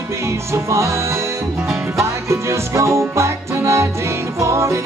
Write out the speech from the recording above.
Be so fine if I could just go back to 1940.